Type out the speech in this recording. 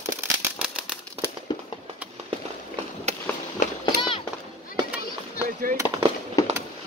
Chay.